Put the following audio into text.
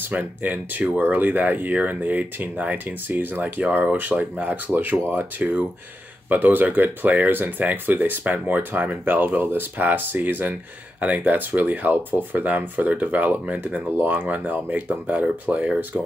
In too early that year in the 18-19 season, like Yarosh, like Max Lajoie too. But those are good players, and thankfully they spent more time in Belleville this past season. I think that's really helpful for them, for their development, and in the long run, they'll make them better players going.